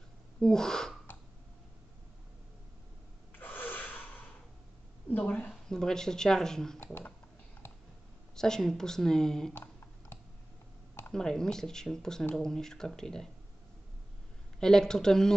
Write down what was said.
Ух! Добре. Добре, че се чаржна. Сега ще ми пусне. Добре, мислех, че ще ми пусне друго нещо, както и да е. Електрото е много.